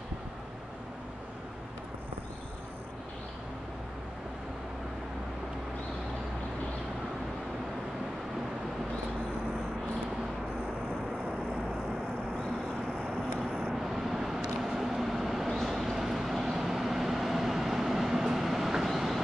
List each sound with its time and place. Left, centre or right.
13.4 s vehicle: centre
13.8 s vehicle: centre